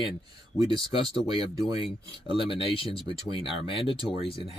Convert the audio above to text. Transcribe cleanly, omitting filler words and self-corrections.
We discussed the way of doing eliminations between our mandatories and